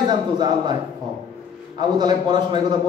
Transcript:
জানতো যে আল্লাহ হক। আবু তালেব পড়ার সময় কথা।